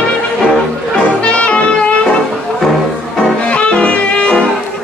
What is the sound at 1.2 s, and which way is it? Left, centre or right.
Music, left.